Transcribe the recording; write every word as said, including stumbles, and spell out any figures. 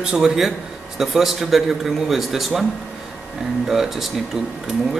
Over here, so the first strip that you have to remove is this one, and uh, just need to remove it.